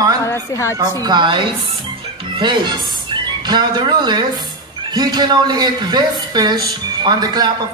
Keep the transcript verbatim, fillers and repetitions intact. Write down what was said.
Para si Hachi. Of Kai's face. Now the rule is, he can only eat this fish on the clap of